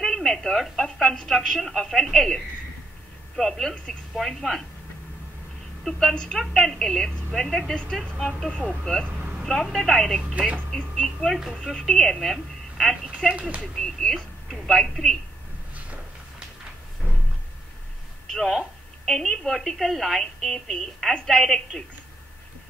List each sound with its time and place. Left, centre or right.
0.0 s telephone: centre
1.0 s a woman's voice: centre
5.9 s a woman's voice: centre
9.0 s a sound: right
9.4 s a woman's voice: centre
18.3 s a woman's voice: centre